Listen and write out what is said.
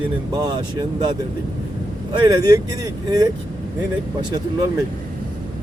Başındadır. Öyle diyor gidik. Ne demek? Ne demek? Başka türlü olmuyor.